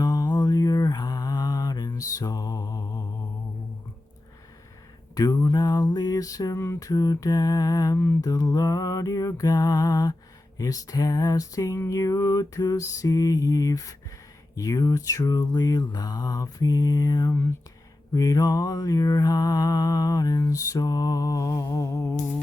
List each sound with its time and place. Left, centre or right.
0.0 s mantra: left
5.1 s a sound: left
5.5 s mantra: left
7.9 s mantra: left
8.2 s mantra: left